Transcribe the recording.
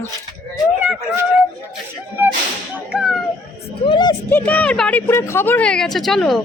স্কুলের স্টিকার, বারুইপুরের খবর হয়ে গেছে, চলো।